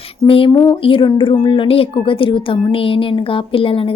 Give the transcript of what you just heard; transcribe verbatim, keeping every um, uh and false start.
మేము ఈ రెండు రూముల్లోనే ఎక్కువగా తిరుగుతాము, నేననగా పిల్లలనగా.